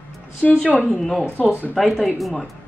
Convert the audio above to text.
新商品のソース大体うまい。